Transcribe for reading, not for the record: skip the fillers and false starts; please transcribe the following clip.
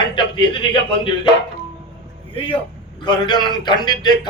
ಮಂಟಪದ ಎದುರಿಗೆ ಬಂದಿಳಿದೆ. ಅಯ್ಯೋ. ಗರುಡನನ್ನು ಕಂಡಿದ್ದೆ.